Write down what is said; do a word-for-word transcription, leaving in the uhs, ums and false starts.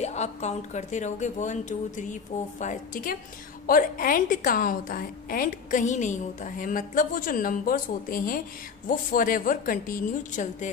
आप काउंट करते रहोगे one two three four five, ठीक है। और एंड कहाँ होता है? एंड कहीं नहीं होता है, मतलब वो जो नंबर्स होते हैं वो for ever continue चलते।